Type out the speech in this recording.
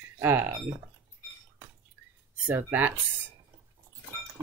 So that's